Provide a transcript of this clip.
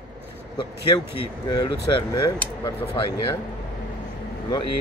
No, kiełki lucerny, bardzo fajnie. No i